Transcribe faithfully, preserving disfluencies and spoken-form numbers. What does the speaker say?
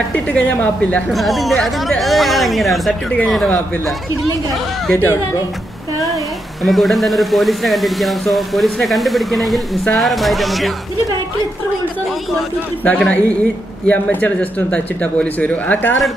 തട്ടിട്ട് കഴിഞ്ഞാൽ മാപ്പില്ല. അതിന്റെ അതിന്റെ അത് അങ്ങനെയാണ്, തട്ടിട്ട് കഴിഞ്ഞാൽ മാപ്പില്ല. Get out bro. നമുക്ക് ഉടൻ തന്നെ ഒരു പോലീസിനെ കണ്ടുപിടിക്കണം. സോ പോലീസിനെ കണ്ടുപിടിക്കണമെങ്കിൽ നിസ്സാരമായിട്ട് നമുക്ക് ഇതാക്കണം. ഈ ഈ ഈ അമ്മച്ചിയുടെ ജസ്റ്റ് ഒന്ന് തച്ചിട്ടാ പോലീസ് വരും. ആ കാർ.